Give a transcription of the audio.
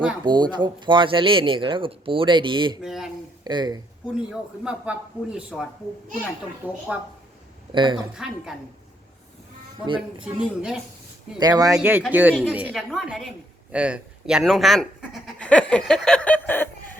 ผู้ปูผู้พอสะเลนี่ก็แล้วก็ปูได้ดี แมน เออ ผู้นี้เอาขึ้นมาปั๊บผู้นี้สอดผู้นั้นต้องตกปั๊บ เออ มันต้องท่านกันว่ามันสินิ่งเด้นี่ แต่ว่ายายเจินนี่ สิอยากนอนอะไรเด้ เออ ยันลงหัน